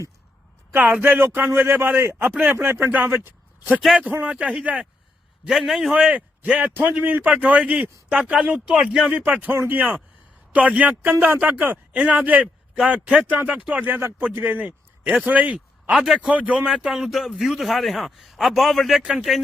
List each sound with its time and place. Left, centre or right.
0.7 s a man's voice: right
5.5 s a man's voice: centre
16.6 s a man's voice: centre